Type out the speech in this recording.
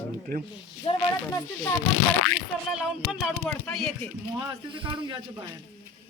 जर वळत नसतील तर आपण परत मिक्सरला लावून पण लाडू वळता येते. मोहा असतील तर काढून घ्यायचे बाहेर.